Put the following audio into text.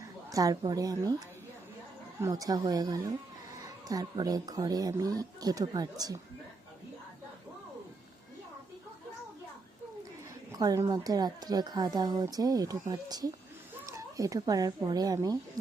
তারপরে আমি মোছা হয়ে গেল। তারপরে ঘরে আমি এঁটো পারছি। ঘরের মধ্যে রাত্রে খাওয়া দাওয়া হয়েছে, এঁটো পারছি। এঁটো পাড়ার পরে আমি